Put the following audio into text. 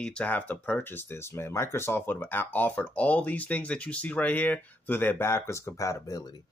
To have to purchase this, man. Microsoft would have offered all these things that you see right here through their backwards compatibility.